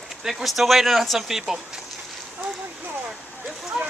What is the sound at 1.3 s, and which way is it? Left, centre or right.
Speech, centre.